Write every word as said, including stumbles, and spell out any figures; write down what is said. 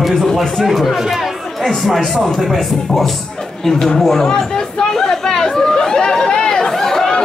Повезу пластинку. It's my song, the best boss in the world. Oh, this song the best. The best.